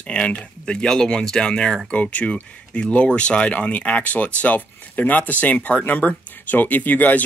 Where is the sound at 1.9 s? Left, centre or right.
Left.